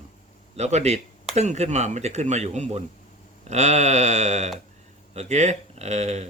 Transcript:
แล้วก็ดีดตึ้งขึ้นมามันจะขึ้นมาอยู่ข้างบน เออ โอเค เออ